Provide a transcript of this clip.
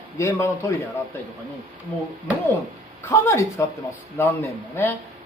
現場のトイレ洗ったりとかに、もうかなり使ってます。何年もね。